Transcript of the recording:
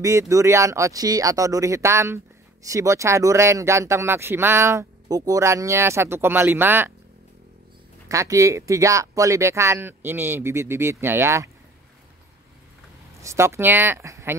Bibit durian oci atau duri hitam, si bocah duren ganteng maksimal, ukurannya 1,5, kaki 3 polibekan. Ini bibit-bibitnya ya. Stoknya hanya